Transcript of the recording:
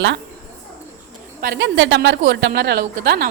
பாருங்கள், இந்த டம்ளருக்கு ஒரு டம்ளர் அளவுக்கு தான் நான்.